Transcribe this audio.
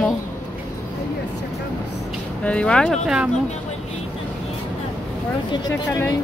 Le digo, ay, yo te amo. Ahora sí, chécale ahí.